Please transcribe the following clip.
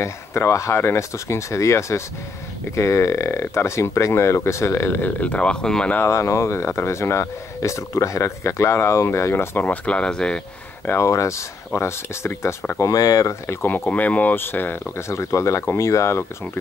Trabajar en estos 15 días es que Tara se impregne de lo que es el trabajo en manada, ¿no? A través de una estructura jerárquica clara, donde hay unas normas claras de horas estrictas para comer, el cómo comemos, lo que es el ritual de la comida, lo que es un